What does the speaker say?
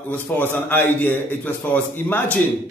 It was for an idea, it was for us imagine.